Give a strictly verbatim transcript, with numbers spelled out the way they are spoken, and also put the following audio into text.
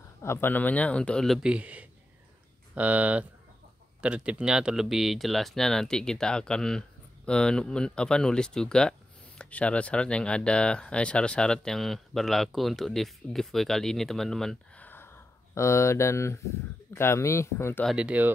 Apa namanya, untuk lebih eh, tertibnya atau lebih jelasnya nanti kita akan eh, apa nulis juga syarat-syarat yang ada, eh, syarat-syarat yang berlaku untuk di giveaway kali ini teman-teman. Eh, dan kami untuk H D D.